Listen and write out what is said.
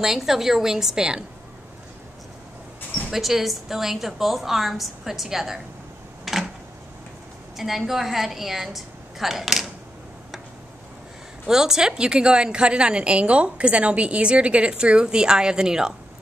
Length of your wingspan, which is the length of both arms put together. And then go ahead and cut it. Little tip, you can go ahead and cut it on an angle because then it'll be easier to get it through the eye of the needle.